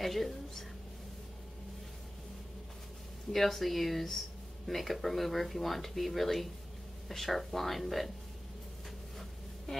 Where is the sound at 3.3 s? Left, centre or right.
Centre.